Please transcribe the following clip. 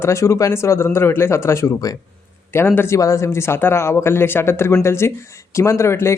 1700 रुपये आणि सर्वात दर भेटले 1700 रुपये. त्यानंतरची बाजार समिती सातारा, आवक आलेली 178 क्विंटलची, किमान दर भेटले.